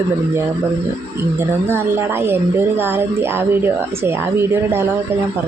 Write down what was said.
ഞാൻ പറഞ്ഞു, ഇങ്ങനൊന്നും അല്ലടാ എന്റെ ഒരു കാലം. ആ വീഡിയോയുടെ ഡയലോഗൊക്കെ ഞാൻ പറഞ്ഞു.